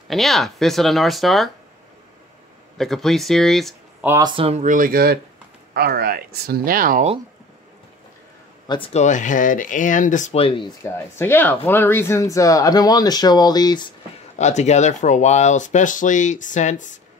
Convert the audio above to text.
And yeah, Fist of the North Star, the complete series, awesome, really good. Alright, so now let's go ahead and display these guys. So yeah, one of the reasons I've been wanting to show all these together for a while, especially since